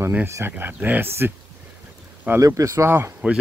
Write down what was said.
Amazonense agradece. Valeu, pessoal. Hoje